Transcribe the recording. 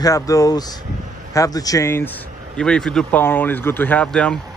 Have those, have the chains. Even if you do power only, it's good to have them.